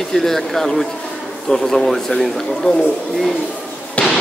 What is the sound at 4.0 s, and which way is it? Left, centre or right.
Fireworks, left.